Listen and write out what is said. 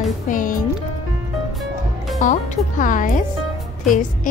Dolphin, octopus. This